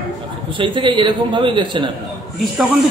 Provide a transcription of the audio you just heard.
আচ্ছা, তো সেই থেকে এরকমভাবেই দেখছেন আপনি? তখন তো।